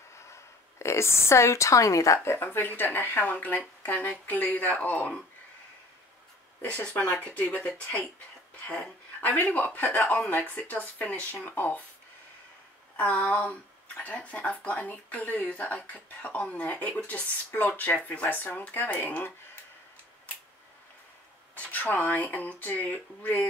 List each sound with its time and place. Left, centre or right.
0.1 s speech: left
2.2 s speech: left
6.7 s speech: centre
12.9 s speech: left
17.5 s speech: left
21.5 s speech: left